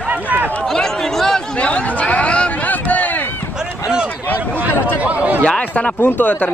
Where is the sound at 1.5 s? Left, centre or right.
Left.